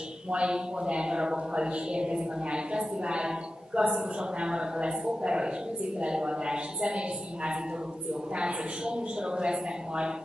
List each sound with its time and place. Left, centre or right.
0.3 s speech: right